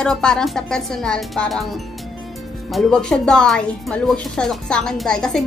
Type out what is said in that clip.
Pero parang sa personal, parang maluwag siya, die. Maluwag siya sa akin, die. Kasi